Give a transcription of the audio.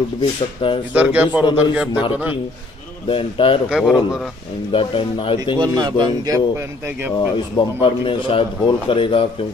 टूट भी सकता है। इधर गैप और उधर गैप देखो ना। The entire hole in that, and I think is going to इस बम्पर में शायद होल करेगा क्योंकि।